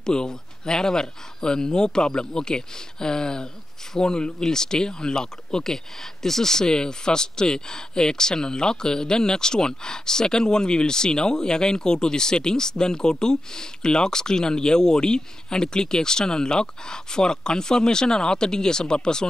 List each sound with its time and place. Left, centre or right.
0.0 s speech: left